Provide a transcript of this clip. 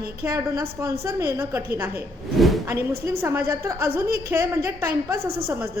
खेळाडूंना स्पॉन्सर मिळणं कठीण आहे आणि मुस्लिम समाजात तर अजूनही खेळ म्हणजे टाइमपास असं समजलं.